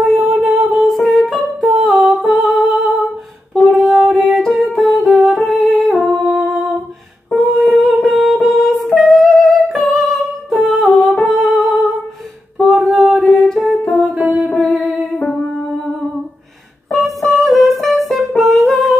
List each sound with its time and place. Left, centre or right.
0.0 s music: centre
5.5 s humming: centre
7.3 s a sound: centre
8.0 s music: centre
12.5 s a sound: centre
13.4 s music: centre
15.0 s music: left
16.9 s music: centre